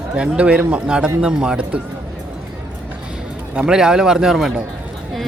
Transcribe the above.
രണ്ടുപേരും നടന്ന് മടുത്ത്. നമ്മൾ രാവിലെ പറഞ്ഞ ഓർമ്മയുണ്ടോ?